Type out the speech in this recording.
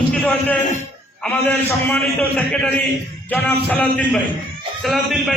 উপস্থিত হয়েছে আমাদের সম্মানিত সেক্রেটারি জনাব সালাউদ্দিন ভাই। সালাউদ্দিন ভাই।